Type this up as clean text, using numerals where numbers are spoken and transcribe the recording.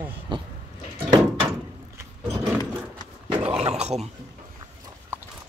ระวังน้ำคม